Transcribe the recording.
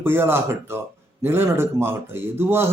புயலாகட்டும், நிலநடுக்கமாகட்டும், எதுவாக.